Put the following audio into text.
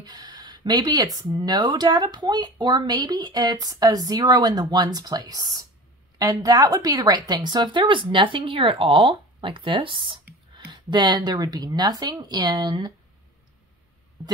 Maybe it's no data point, or maybe it's a 0 in the ones place. And that would be the right thing. So if there was nothing here at all, like this, then there would be nothing in